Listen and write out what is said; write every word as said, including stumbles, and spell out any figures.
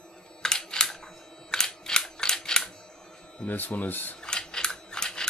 And this one is.